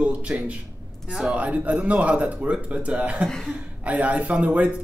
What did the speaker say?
change. Yeah. So I don't know how that worked, but I found a way.